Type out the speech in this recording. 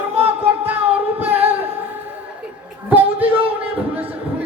কর্মকর্তা অরূপের বৌদিও উনি।